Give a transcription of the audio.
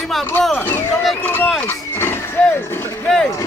Rima boa? Então vem com nós. Vem, vem.